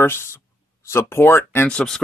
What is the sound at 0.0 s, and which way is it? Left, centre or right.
Speech, left.